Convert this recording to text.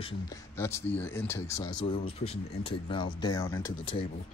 That's the intake side, so it was pushing the intake valve down into the table.